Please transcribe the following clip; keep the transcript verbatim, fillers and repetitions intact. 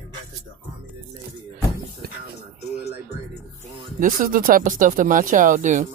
This is the type of stuff that my child do.